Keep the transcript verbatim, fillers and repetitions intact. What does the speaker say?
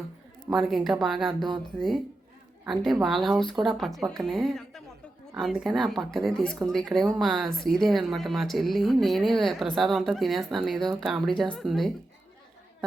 మనకి ఇంకా బాగా అర్థమవుతుంది. అంటే వాళ్ళ హౌస్ కూడా పక్క పక్కనే, అందుకని ఆ పక్కదే తీసుకుంది. ఇక్కడేమో మా శ్రీదేవి అనమాట, మా చెల్లి. నేనే ప్రసాదం అంతా తినేస్తాను, ఏదో కామెడీ చేస్తుంది.